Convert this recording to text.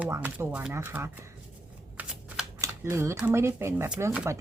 วังตัวนะคะ หรือถ้าไม่ได้เป็นแบบเรื่องอุบัติ